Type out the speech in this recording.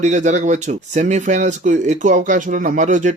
జరగవచ్చు. సెమీఫైనల్స్ కు ఎక్కువ అవకాశాలున్న మరో జట్టు.